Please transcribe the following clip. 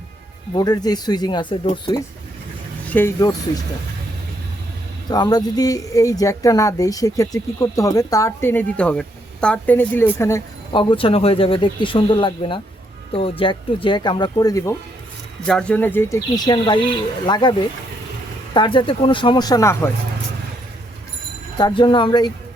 বোর্ডের যে সুইচিং আছে, ডোর সুইচ, সেই ডোর সুইচটা। তো আমরা যদি এই জ্যাকটা না দেই সেক্ষেত্রে কি করতে হবে, তার টেনে দিতে হবে। তার টেনে দিলে এখানে অগোছানো হয়ে যাবে, দেখতে সুন্দর লাগবে না। তো জ্যাক টু জ্যাক আমরা করে দিব, যার জন্য যেই টেকনিশিয়ান ভাই লাগাবে তার যাতে কোনো সমস্যা না হয়, তার জন্য আমরা এই।